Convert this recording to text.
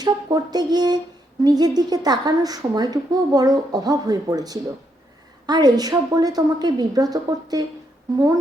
সব করতে গিয়ে নিজের দিকে তাকানোর সময়টুকুও বড় অভাব হয়ে পড়েছিল। আর এইসব বলে তোমাকে বিব্রত করতে মন।